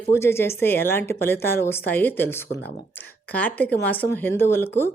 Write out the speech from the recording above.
పూజ చేస్తే ఎలాంటి ఫలితాలు వస్తాయో తెలుసుకుందాము. కార్తీక మాసం హిందువులకు.